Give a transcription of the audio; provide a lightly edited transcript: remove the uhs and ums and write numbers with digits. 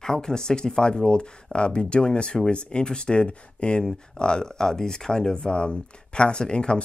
How can a 65-year-old be doing this who is interested in these kind of passive income?